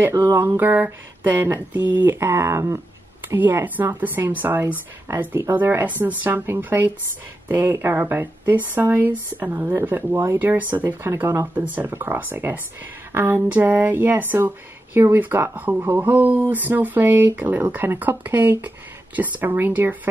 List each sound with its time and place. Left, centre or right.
0.1 s speech: right
10.1 s speech: right